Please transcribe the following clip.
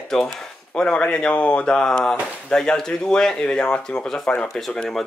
Ora magari andiamo dagli altri due e vediamo un attimo cosa fare, ma penso che andremo a